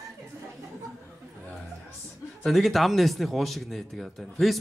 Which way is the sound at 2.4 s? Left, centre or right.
Centre.